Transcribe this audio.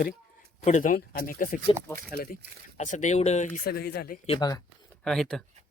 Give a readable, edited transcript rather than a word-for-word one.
तरी पुढे जाऊन आम्ही कसं करतो पाऊस ते. आता सध्या एवढं हे सगळं हे झाले. हे बघा, हा इथं.